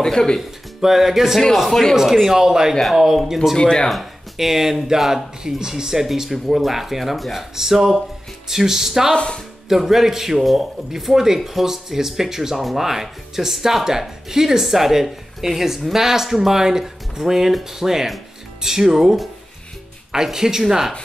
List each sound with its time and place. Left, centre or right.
0.0 s speech: centre
0.7 s speech: centre
1.7 s speech: centre
2.2 s speech: centre
2.7 s speech: centre
3.5 s speech: centre
3.9 s speech: centre
9.1 s speech: left
9.7 s speech: centre